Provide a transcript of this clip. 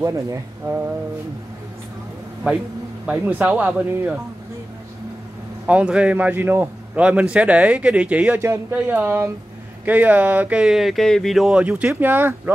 Quên rồi nhỉ. 76 Avenue André Maginot. Rồi mình sẽ để cái địa chỉ ở trên cái video YouTube nhá.